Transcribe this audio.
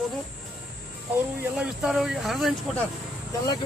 ಅವರು ಎಲ್ಲ ವಿಸ್ತಾರವಾಗಿ ಹರಿದು ಹಂಚಿಕೊಟ್ಟಾರ ಎಲ್ಲ.